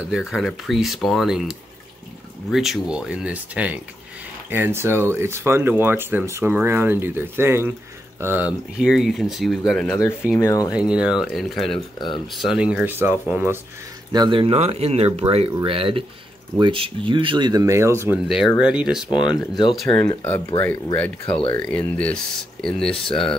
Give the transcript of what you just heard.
Their kind of pre-spawning ritual in this tank. And so it's fun to watch them swim around and do their thing. Here you can see we've got another female hanging out and kind of sunning herself almost. Now they're not in their bright red, which usually the males, when they're ready to spawn, they'll turn a bright red color in this.